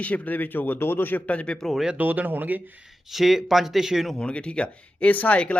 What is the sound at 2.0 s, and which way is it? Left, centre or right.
Speech, right.